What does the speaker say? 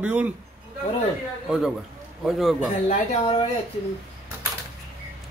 বিউল। ও যাও, ও যাও। লাইট আমার বাড়ি আছে।